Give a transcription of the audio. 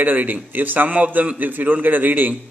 A reading. If some of them, if you don't get a reading,